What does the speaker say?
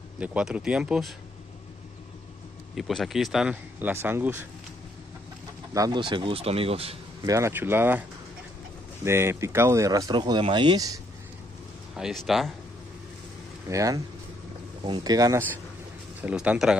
De 4 tiempos. Y pues aquí están las Angus dándose gusto, amigos. Vean la chulada de picado de rastrojo de maíz. Ahí está. Vean con qué ganas se lo están tragando.